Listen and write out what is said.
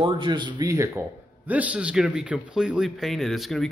Gorgeous vehicle. This is going to be completely painted. It's going to be